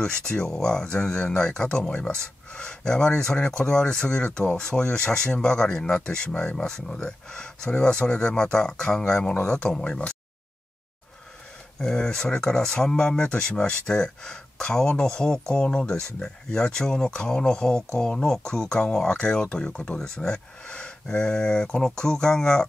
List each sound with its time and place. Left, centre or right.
0.0 s speech: centre
11.8 s speech: centre